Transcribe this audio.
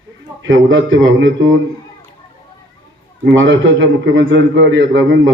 ह्या उदात्त भावनेतून मी महाराष्ट्राच्या मुख्यमंत्र्यांकडे या ग्रामीण.